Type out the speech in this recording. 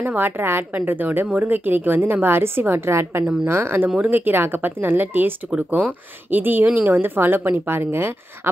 வாட்டரை ஆட் பண்ணுறதோட முருங்கைக்கீரைக்கு வந்து நம்ம அரிசி வாட்டர் ஆட் பண்ணோம்னா அந்த முருங்கைக்கீரை ஆக்க பார்த்து நல்லா டேஸ்ட் கொடுக்கும். இதையும் நீங்கள் வந்து ஃபாலோ பண்ணி பாருங்கள்.